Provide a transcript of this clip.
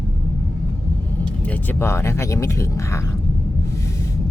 เดี๋ยวจะบอกนะคะ ยังไม่ถึงค่ะ